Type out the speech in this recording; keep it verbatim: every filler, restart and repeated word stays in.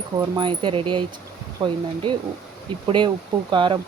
కుర్మా అయితే రెడీ అయిపోయిందండి. ఇప్పుడే ఉప్పు, కారం.